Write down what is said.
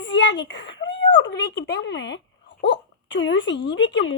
이지하게 클리어를 했기 때문에 어? 저 열쇠 200개.